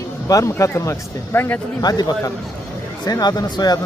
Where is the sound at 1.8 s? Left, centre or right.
Left.